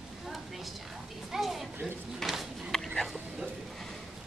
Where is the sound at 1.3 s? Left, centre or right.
Centre.